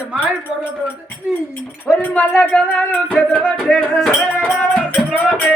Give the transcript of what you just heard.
మాయ పొరలో. ఒరి మల్ల గదాలు చేతులు పట్టేనా.